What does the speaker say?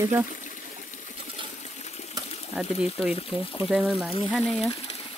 그래서 아들이 또 이렇게 고생을 많이 하네요.